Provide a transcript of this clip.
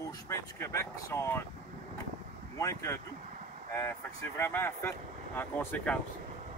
Chemins du Québec qui sont moins que doux. Fait que c'est vraiment fait en conséquence.